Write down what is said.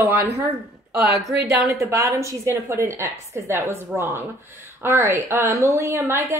On her grid down at the bottom, she's going to put an X because that was wrong. All right, Maleah, my